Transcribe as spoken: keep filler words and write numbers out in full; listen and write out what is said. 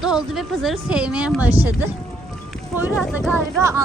Oldu ve pazarı sevmeye başladı. Poyraz da galiba.